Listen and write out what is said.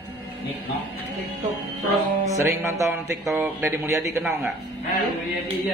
TikTok. Sering nonton TikTok Dedi Mulyadi, kenal nggak? Nah, Mulyadi ya.